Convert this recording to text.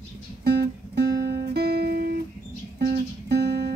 (no speech)